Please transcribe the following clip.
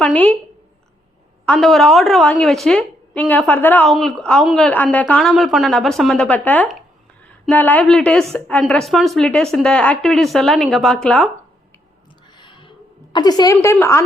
பண்ணி அந்த ஒரு ஆர்டரை வாங்கி வச்சு நீங்கள் ஃபர்தராக அவங்களுக்கு அவங்க அந்த காணாமல் போன நபர் சம்மந்தப்பட்ட இந்த liabilities and responsibilities, இந்த ஆக்டிவிட்டீஸ் எல்லாம் நீங்கள் பார்க்கலாம். At the same time.